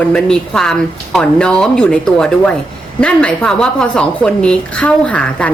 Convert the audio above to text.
มันมีความอ่อนน้อมอยู่ในตัวด้วย นั่นหมายความว่าพอสองคนนี้เข้าหากัน